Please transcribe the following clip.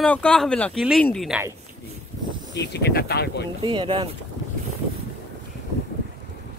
Sanoo kahvilakin Lindinäi. Tiedätkö, ketä tarkoittaa? Tiedän.